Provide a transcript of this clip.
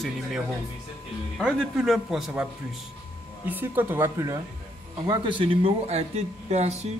Ce numéro. Allons plus loin pour en savoir plus. Ici, quand on va plus loin, on voit que ce numéro a été perçu.